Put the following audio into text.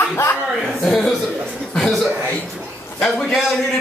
As we gather here